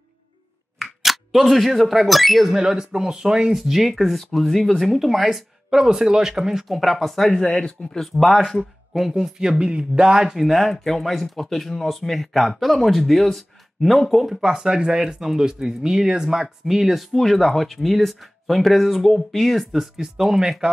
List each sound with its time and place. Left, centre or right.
0.7 s speech: centre
2.6 s speech: centre
7.4 s speech: centre
8.1 s speech: centre
9.4 s speech: centre
10.4 s speech: centre